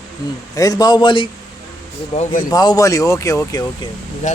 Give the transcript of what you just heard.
ఏది బాహుబలి? ఇది Baahubali. Baahubali. Okay okay okay.